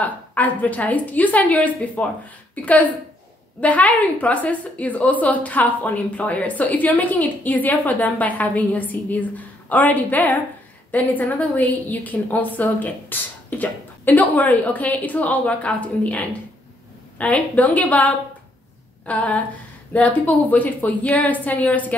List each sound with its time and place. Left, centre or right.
0.0 s a woman's voice: left